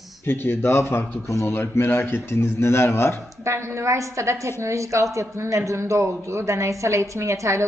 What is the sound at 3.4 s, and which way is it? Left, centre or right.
Speech, right.